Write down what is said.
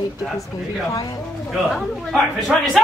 Get this baby quiet. Good. All right, finish right yourself.